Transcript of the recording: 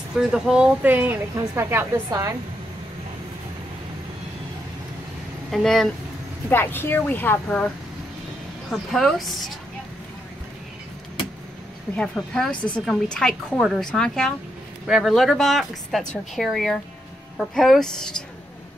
Through the whole thing, and it comes back out this side. And then back here we have her post. We have her post. This is going to be tight quarters, huh, Cal? We have her litter box. That's her carrier. Her post.